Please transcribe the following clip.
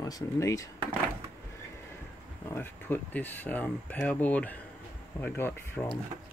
Nice and neat. I've put this powerboard I got from